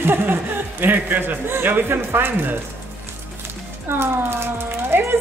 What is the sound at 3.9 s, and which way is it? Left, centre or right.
Speech, right.